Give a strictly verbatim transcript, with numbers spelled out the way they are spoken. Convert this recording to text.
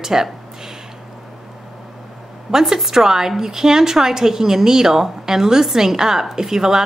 Tip. Once it's dried, you can try taking a needle and loosening up if you've allowed